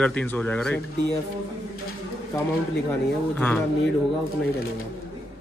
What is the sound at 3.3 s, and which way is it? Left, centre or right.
Speech, centre.